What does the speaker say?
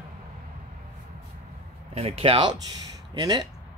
And a couch in it.